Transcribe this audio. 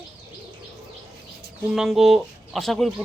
পূর্ণাঙ্গ আশা করি।